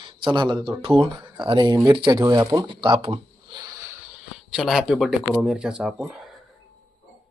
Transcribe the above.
चला, ह्याला देतो ठेवून आणि मिरच्या घेऊया आपण कापून. चला, हॅपी बर्थडे करू मिरच्याचा आपण.